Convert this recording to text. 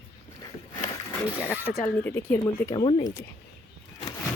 এই যে আর একটা চালনিতে দেখি এর মধ্যে কেমন। এই যে।